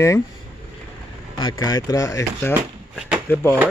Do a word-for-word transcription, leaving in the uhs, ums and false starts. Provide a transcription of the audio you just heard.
Acá detrás está the bar.